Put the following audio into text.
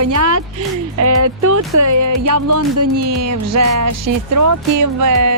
Коняк. Тут я в Лондоні вже 6 років.